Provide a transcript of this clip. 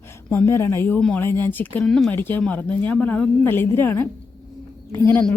Mummy പറയണം, അയ്യോ മോളെ ഞാൻ ചിക്കനൊന്നും മേടിക്കാൻ മറന്നു. ഞാൻ പറഞ്ഞു അതൊന്നല്ല, ഇതിനാണ് ഇങ്ങനെ.